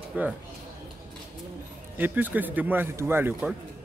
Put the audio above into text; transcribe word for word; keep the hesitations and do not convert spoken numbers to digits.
Peur. Et puisque ce démon se trouvait à l'école,